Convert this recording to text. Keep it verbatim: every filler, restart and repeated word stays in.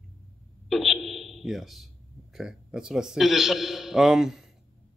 Yes. Okay, that's what I see. Um.